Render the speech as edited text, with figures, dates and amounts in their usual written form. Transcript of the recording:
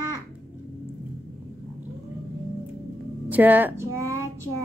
Ja. Ja.